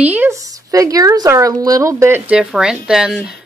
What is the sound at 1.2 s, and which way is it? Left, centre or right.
Speech, right.